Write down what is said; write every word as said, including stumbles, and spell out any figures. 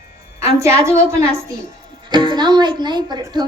आमचे आजोबा पण असतील, त्यांचं नाव माहित नाही, पर.